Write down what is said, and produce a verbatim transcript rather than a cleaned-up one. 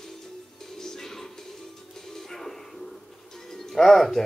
Ah, damn.